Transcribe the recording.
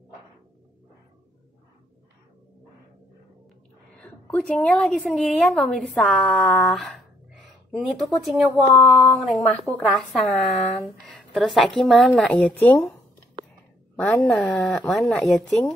Kucingnya lagi sendirian pemirsa. Ini tuh kucingnya wong neng mahku kerasan. Terus saiki mana ya, Cing? Mana? Mana ya, Cing?